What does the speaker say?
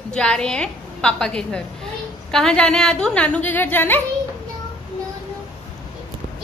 जा रहे हैं पापा के घर। कहाँ जाना है आदू? नानू के घर जाना है?